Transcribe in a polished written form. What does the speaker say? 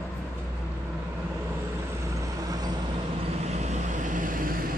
(no speech)